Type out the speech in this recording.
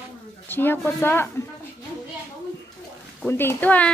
Chỉ có kua txob. Kuv ntim tuaj.